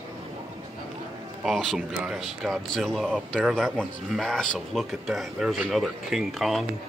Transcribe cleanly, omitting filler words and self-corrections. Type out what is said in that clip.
Awesome, guys. Godzilla up there. That one's massive. Look at that. There's another King Kong.